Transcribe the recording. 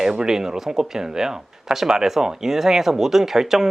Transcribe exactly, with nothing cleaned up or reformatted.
에블린으로 손꼽히는데요. 다시 말해서 인생에서 모든 결정